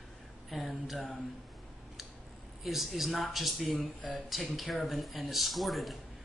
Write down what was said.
And is not just being taken care of and escorted.